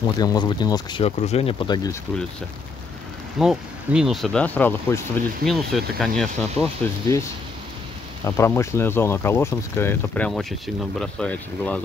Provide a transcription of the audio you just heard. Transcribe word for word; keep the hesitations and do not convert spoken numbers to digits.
Смотрим, может быть, немножко еще окружение по Тагильской улице. Ну, минусы, да, сразу хочется выделить минусы. Это, конечно, то, что здесь промышленная зона Калошинская. Это прям очень сильно бросается в глаза.